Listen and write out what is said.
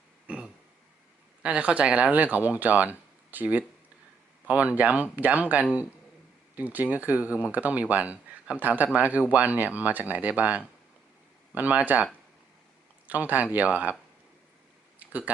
น่าจะเข้าใจกันแล้วเรื่องของวงจรชีวิต เพราะมันย้ำย้ำกัน จริงๆก็คือมันก็ต้องมีวันคำถามถัดมาคือวันเนี่ยมันมาจากไหนได้บ้าง มันมาจาก ช่องทางเดียวอะครับ คือ